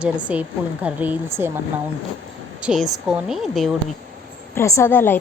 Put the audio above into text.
జరసేపు ఇంకా రీల్స్ ఏమన్నా ఉంటే చేసుకొని దేవుడి ప్రసాదాలు.